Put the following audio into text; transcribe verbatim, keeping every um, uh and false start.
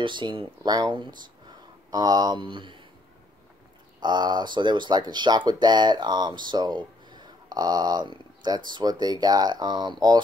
Piercing rounds. Um, uh, so they was like in shock with that. Um, so um, that's what they got. Um, also.